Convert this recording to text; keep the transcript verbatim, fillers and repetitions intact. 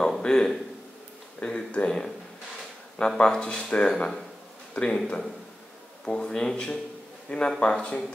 B ele tenha na parte externa trinta por vinte e na parte